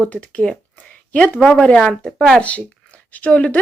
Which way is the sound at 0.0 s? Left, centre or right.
Left.